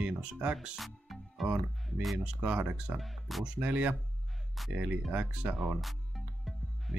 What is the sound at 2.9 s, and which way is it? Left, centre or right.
Speech, centre.